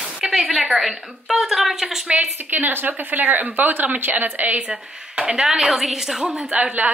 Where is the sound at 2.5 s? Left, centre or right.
Right.